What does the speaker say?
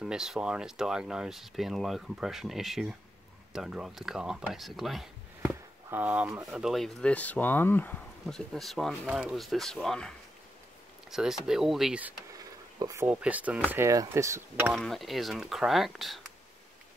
The misfire and it's diagnosed as being a low compression issue, don't drive the car, basically. I believe this one, was it this one? No, it was this one. So this, all these, got four pistons here. This one isn't cracked.